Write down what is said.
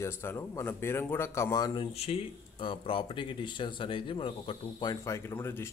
చేస్తాను. మన బీరంగూడ కమాన్ నుంచి ప్రాపర్టీకి డిస్టెన్స్ అనేది మనకు ఒక 2.5 కిలోమీటర్.